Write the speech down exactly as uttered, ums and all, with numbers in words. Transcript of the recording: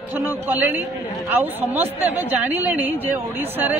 ସମର୍ଥନ କଲେଣି ଆଉ ସମସ୍ତେ ଏବେ ଜାଣିଲେଣି ଯେ ଓଡ଼ିଶାରେ।